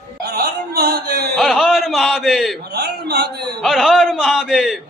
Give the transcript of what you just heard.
Har Har Mahadev, Har Har Mahadev, Har Har Mahadev. Har Har Mahadev.